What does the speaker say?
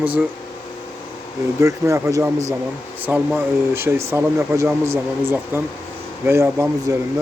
Dökme yapacağımız zaman, salım yapacağımız zaman uzaktan veya dam üzerinden.